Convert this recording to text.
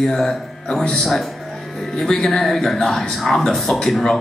And we're just like, are we gonna? We go, no, I'm the fucking rock.